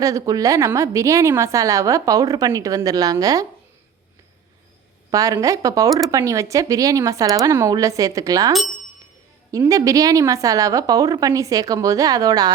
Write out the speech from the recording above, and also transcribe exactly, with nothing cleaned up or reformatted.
அதுக்குள்ளே நம்ம பிரியாணி மசாலாவை பவுட்ரு பண்ணிட்டு வந்துடலாங்க. பாருங்கள், இப்போ பவுட்ரு பண்ணி வச்ச பிரியாணி மசாலாவை நம்ம உள்ளே சேர்த்துக்கலாம். இந்த பிரியாணி மசாலாவை பவுட்ரு பண்ணி சேர்க்கும்போது அதோட